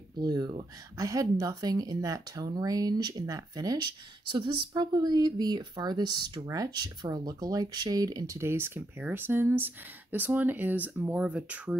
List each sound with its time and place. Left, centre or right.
0.2 s speech: right
0.9 s speech: right
3.8 s speech: right
6.4 s speech: right
6.7 s speech: right
7.1 s speech: right
8.4 s speech: right